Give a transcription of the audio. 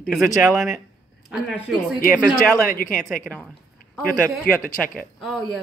Is it gel in it? I'm not sure. So Yeah, if it's gel in it, you can't take it on. You have to check it. Oh yeah.